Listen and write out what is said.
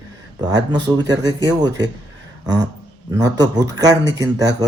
તો આજનો સુવિચાર કંઈક એવો છે, ન તો ભૂતકાળની ચિંતા કરો.